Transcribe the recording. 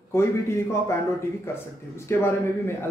कोई भी टीवी को आप एंड्रॉइड टीवी कर सकते हो। उसके बारे में भी मैं।